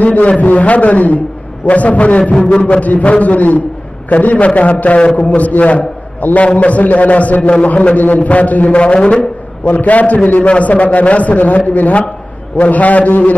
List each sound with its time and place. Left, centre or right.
0.0 s a man's voice: left
9.7 s a man's voice: left